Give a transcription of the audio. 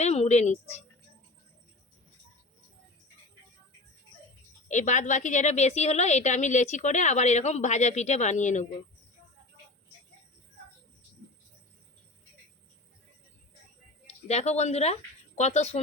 মুড়ে নিচ্ছি। এই বাদ বাকি যেটা বেশি হলো এটা আমি লেচি করে আবার এরকম ভাজা পিঠে বানিয়ে নেব। দেখো বন্ধুরা কত সুন্দর।